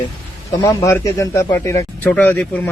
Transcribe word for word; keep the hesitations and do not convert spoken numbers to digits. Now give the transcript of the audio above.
તમામ ભારતીય જનતા પાર્ટીના છોટાઉદેપુરમાં.